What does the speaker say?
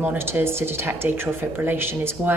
Monitors to detect atrial fibrillation is one.